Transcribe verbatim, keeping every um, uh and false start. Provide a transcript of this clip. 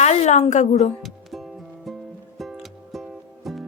লাল লঙ্কা গুঁড়ো।